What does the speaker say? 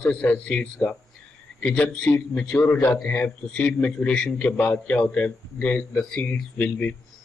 है सीड्स का कि जब सीड्स मैच्योर हो जाते हैं तो सीड मैच्योरेशन के बाद क्या होता है, the seeds will be